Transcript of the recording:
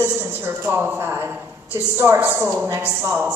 Assistants who are qualified to start school next fall.